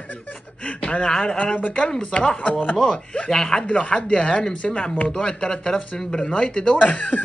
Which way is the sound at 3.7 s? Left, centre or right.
Left.